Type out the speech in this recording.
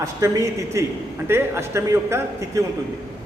అష్టమి తిథి అంటే అష్టమి యొక్క తిథి ఉంటుంది.